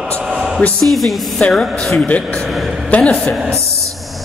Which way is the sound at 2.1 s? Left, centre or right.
Left.